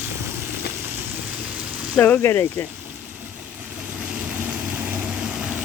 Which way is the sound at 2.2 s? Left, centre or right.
Left.